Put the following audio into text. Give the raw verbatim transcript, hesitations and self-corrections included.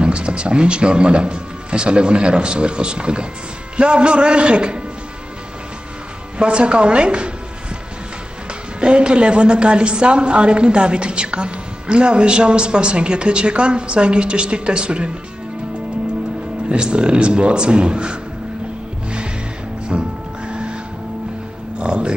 Անհանգստացի, ամեն ինչ նորմալ է։ Հեսա Լևոնը հեռախոսով էր խոսում, կգա։ Լավ, լուռ երեխեք։ Բացակա ունենք։ Դե եթե Լևոնը գալիս է, Արեգն ու Դավիթը չկան։ Լավ, այս ժամը սպասենք, եթե չեկան, զանգիր ճշտիր տես ուր են։ Էս տղերից բացում է։